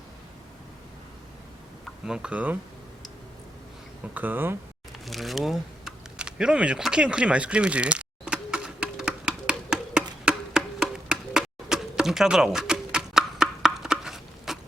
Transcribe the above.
이만큼, 이만큼. 그래요. 이러면 이제 쿠키앤크림 아이스크림이지. 이렇게 하더라고.